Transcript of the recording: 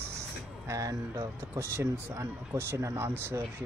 And the questions and question and answer.